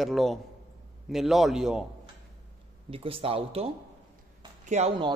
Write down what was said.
Nell'olio di quest'auto che ha un olio.